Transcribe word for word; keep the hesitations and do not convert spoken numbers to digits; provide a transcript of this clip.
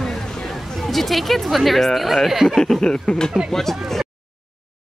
Did you take it when they were stealing Yeah, I... it?